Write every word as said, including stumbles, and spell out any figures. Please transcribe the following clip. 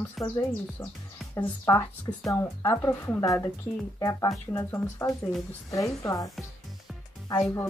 Vamos fazer isso. Essas partes que estão aprofundadas aqui é a parte que nós vamos fazer, dos três lados. Aí, vou